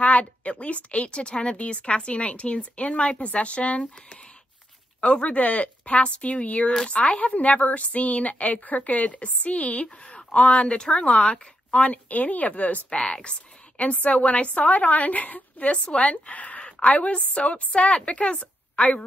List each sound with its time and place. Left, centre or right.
0.0 s a woman's voice: left
9.9 s speech: left
10.9 s speech: left
11.8 s a woman's voice: left
13.0 s a woman's voice: left
15.7 s speech: left
16.0 s a woman's voice: left